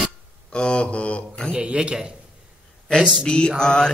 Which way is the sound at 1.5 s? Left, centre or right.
Right.